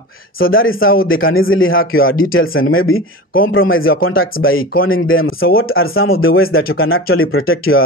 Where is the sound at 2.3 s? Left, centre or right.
Left.